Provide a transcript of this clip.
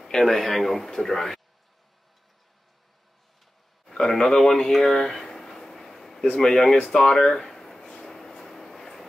And I hang them to dry. Got another one here. This is my youngest daughter.